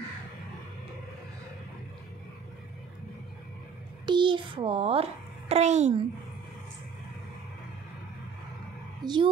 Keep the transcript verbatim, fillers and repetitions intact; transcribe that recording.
T for train. U.